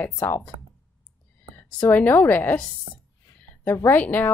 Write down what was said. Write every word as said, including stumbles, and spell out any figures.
Itself. So I notice that right now